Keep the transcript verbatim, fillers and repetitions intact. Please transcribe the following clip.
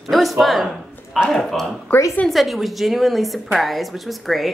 It was fun. Fun. I had fun. Grayson said he was genuinely surprised, which was great.